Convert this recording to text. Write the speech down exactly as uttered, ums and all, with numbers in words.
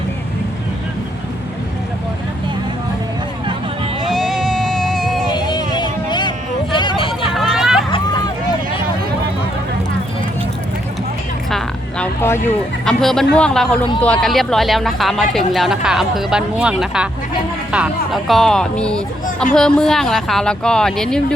ค่ะ เราก็อยู่อำเภอบ้านม่วงเราเขารวมตัวกันเรียบร้อยแล้วนะคะ มาถึงแล้วนะคะอำเภอบ้านม่วงนะคะ ค่ะ แล้วก็มีอำเภอเมืองนะคะ แล้วก็เดี๋ยวนี้